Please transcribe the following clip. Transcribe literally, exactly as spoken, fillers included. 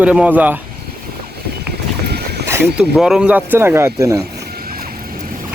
করে মজা, কিন্তু গরম যাচ্ছে না গায়েতে না।